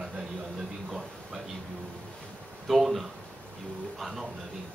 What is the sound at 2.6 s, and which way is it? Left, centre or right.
A man's voice, centre.